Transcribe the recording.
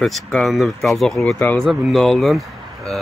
Chiqqanini bitta obzor qilib o'tamiz. Bundan oldin.